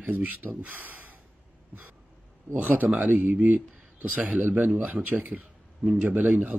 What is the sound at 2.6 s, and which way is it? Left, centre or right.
Speech, right.